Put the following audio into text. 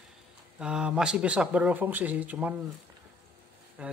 Masih bisa berfungsi sih, cuman.